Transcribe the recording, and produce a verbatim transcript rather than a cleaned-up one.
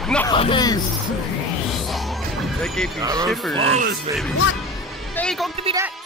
Nice! That gave me shivers. Flawless, baby. What? They ain't gonna give me that.